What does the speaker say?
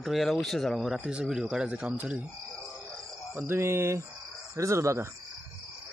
याला उशीर झाला, मग रात्रीचा व्हिडिओ काढायचं काम चालू आहे. पण तुम्ही रिझल्ट बघा.